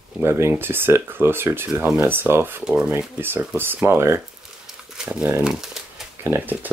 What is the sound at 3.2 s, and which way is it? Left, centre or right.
Speech, right.